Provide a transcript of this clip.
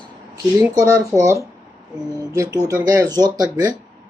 clean করার পর যেহেতু ওটার গায়ে জ্বর থাকবে,